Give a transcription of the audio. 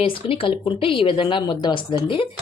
వేసుకుని కలుపుకుంటే ఈ విధంగా ముద్ద వస్తుందండి.